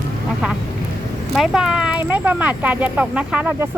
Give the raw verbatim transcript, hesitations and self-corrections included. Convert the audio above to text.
นะคะ bye bye ไม่ประมาทการ์ดอย่าตกนะคะ เราจะ